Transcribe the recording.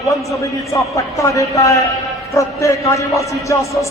One जमिनीचा पट्टा देत आहे. प्रत्येक आदिवासीच्या.